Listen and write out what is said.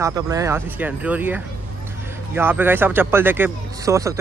यहाँ पे अपने यहाँ से इसकी एंट्री हो रही है। यहाँ पे गाइस आप चप्पल देख के सोच सकते।